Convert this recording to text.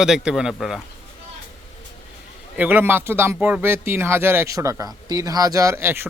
দেখতে পারেন আপনারা। এগুলো মাত্র দাম পড়বে 3100 টাকা, 3100।